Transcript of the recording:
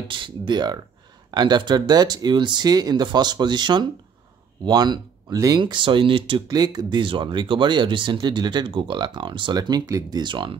There. And after that you will see in the first position one link, so you need to click this one, recovery a recently deleted Google account. So let me click this one.